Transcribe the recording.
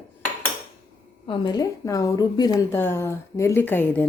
ಆಮೇಲೆ ನಾವು ರುಬ್ಬಿದಂಥ ನೆಲ್ಲಿಕಾಯಿ ಇದೆ.